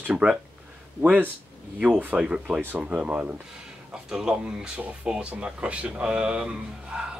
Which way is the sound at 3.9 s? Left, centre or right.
Centre.